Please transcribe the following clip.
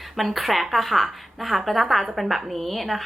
มัน crack อะค่ะนะคะ ก็หน้าตาจะเป็นแบบนี้นะคะ